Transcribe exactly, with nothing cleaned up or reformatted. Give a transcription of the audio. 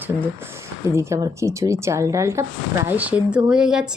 সুন্দর। এদিকে আমার খিচুড়ি চাল ডালটা প্রায় সেদ্ধ হয়ে গেছে।